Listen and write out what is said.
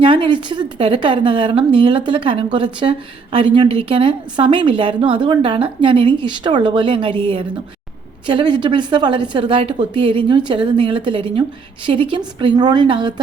ഞാൻ ഇച്ചിരി തിരക്കായിരുന്ന കാരണം നീളത്തിൽ കനം കുറച്ച് അരിഞ്ഞുകൊണ്ടിരിക്കാൻ സമയമില്ലായിരുന്നു. അതുകൊണ്ടാണ് ഞാൻ എനിക്കിഷ്ടമുള്ള പോലെ അങ്ങ് അരിയായിരുന്നു. ചില വെജിറ്റബിൾസ് വളരെ ചെറുതായിട്ട് കൊത്തി അരിഞ്ഞു, ചിലത് നീളത്തിലരിഞ്ഞു. ശരിക്കും സ്പ്രിംഗ് റോളിനകത്ത്